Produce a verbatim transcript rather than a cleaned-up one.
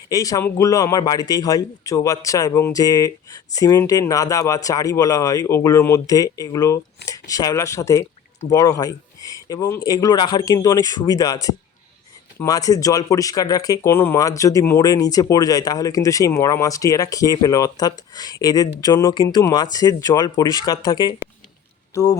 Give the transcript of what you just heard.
এই শামুকগুলো আমার বাড়িতেই হয়। চৌবাচ্চা এবং যে সিমেন্টের নাদা বা চারি বলা হয়, ওগুলোর মধ্যে এগুলো শ্যাওলার সাথে বড় হয় এবং এগুলো রাখার কিন্তু অনেক সুবিধা আছে। মাছের জল পরিষ্কার রাখে। কোনো মাছ যদি মরে নিচে পড়ে যায়, তাহলে কিন্তু সেই মরা মাছটি এরা খেয়ে ফেলে, অর্থাৎ এদের জন্য কিন্তু মাছের জল পরিষ্কার থাকে। তো।